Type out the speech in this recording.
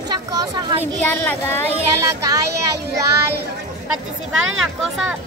Muchas cosas, limpiar la calle, ayudar, participar en las cosas.